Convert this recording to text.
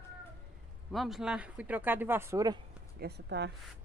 Vamos lá, fui trocar de vassoura. Essa tá.